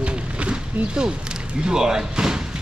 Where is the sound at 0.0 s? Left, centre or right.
Right.